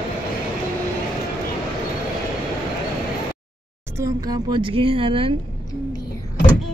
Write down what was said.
तो हम कहाँ पहुँच गए हैं अरन? इंडिया।